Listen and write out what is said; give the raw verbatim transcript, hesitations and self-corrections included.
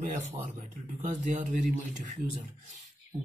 F orbital because they are very much diffused.